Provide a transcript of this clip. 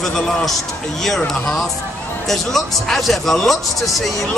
The last year and a half. There's lots, as ever, lots to see.